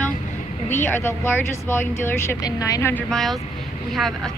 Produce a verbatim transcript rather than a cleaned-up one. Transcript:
We are the largest volume dealership in nine hundred miles. We have a